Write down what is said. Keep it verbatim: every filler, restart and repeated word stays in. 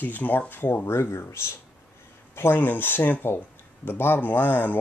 Mark four Rugers. Plain and simple, the bottom line.